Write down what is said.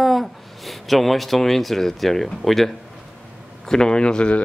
じゃあお前人の家に連れてってやるよ。おいで。車に乗せて。